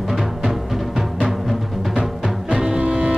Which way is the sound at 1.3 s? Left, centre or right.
Centre.